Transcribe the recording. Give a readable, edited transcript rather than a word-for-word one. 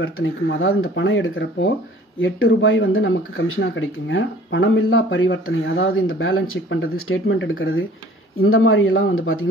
பரிவர்த்தனைக்கும், அதாவது இந்த பணம் எடுக்கிறப்போ 8 ரூபாய் வந்து நமக்கு கமிஷனாக கிடைக்குங்க. பணமில்லா பரிவர்த்தனை, அதாவது இந்த பேலன்ஸ் செக் பண்ணுறது, ஸ்டேட்மெண்ட் எடுக்கிறது, இந்த மாதிரியெல்லாம் வந்து பார்த்திங்கன்னா.